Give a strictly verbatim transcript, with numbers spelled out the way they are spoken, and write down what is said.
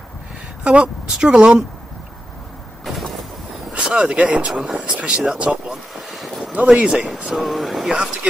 Oh well, struggle on. So to get into them, especially that top one, not easy, so you have to give